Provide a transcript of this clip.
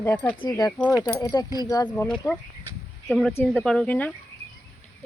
দেখাচ্ছি, দেখো এটা এটা কি গাছ বলো তো, তোমরা চিনতে পারো কি না?